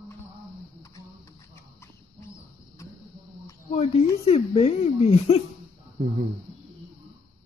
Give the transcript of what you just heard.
What is it, baby?